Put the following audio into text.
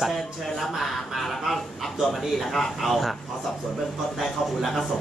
เชิญแล้วมาแล้วก็รับตัวมานี่แล้วก็เอาพอสอบสวนเบื้องต้นได้ข้อมูลแล้วก็ส่ง